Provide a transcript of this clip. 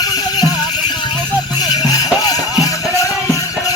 ఉన్నదిరా బ్రహ్మ అవుపడుతున్నదిరా.